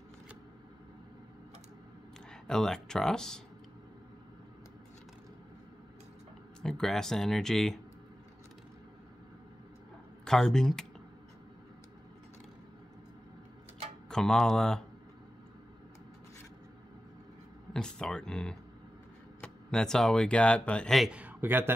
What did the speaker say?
Electros. Grass Energy. Carbink. Kamala. And Thornton. That's all we got, but hey, we got that